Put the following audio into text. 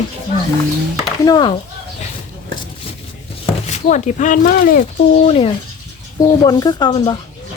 พี่น้อง งวดที่ผ่านมาเลขปูเนี่ย ปูบนคือเก่ามันบ่